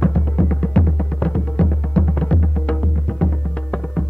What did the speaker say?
(no speech)